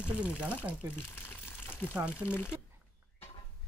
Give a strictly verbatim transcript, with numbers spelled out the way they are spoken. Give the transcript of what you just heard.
के लिए नहीं जाना कहीं पे भी, किसान से मिलके।